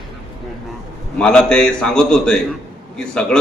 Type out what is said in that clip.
मला ते सांगत होते की सगळं.